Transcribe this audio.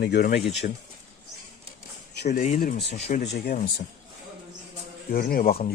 Görmek için. Şöyle eğilir misin? Şöyle çeker misin? Görünüyor bakın.